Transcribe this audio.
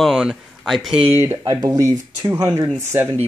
I paid, I believe, 270